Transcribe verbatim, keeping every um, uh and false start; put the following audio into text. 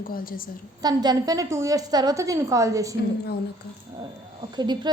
Call చేశారు. తను చనిపోయిన టూ ఇయర్స్ తర్వాత దీన్ని కాల్ చేసింది. అవునక్క. ఓకే, డిప్రె.